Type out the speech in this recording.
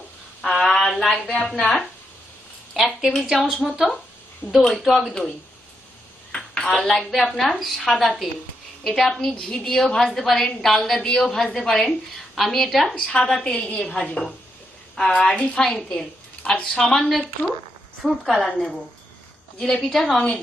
আর লাগবে আপনার 1 টেবিল চামচ মতো দই, টক দই। আর লাগবে আপনার সাদা তেল। এটা আপনি ঘি দিয়েও ভাজতে পারেন, ডালডা দিয়েও ভাজতে পারেন। আমি এটা সাদা তেল দিয়ে ভাজবো, আর রিফাইন তেল। আর সামান্য একটু ফ্রুট কালার নেব জিলেপিটা রঙের।